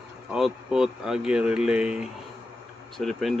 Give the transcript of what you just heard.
Output agi relay. So depende.